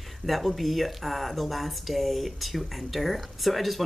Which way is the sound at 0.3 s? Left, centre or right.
Centre.